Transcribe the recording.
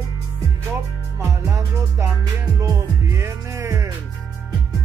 Hip Hop Malandro también lo tienes.